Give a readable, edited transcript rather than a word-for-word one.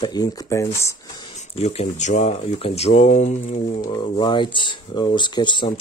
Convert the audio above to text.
Ink pens. You can draw, write or sketch something.